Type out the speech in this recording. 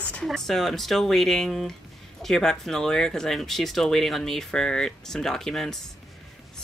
So I'm still waiting to hear back from the lawyer because she's still waiting on me for some documents.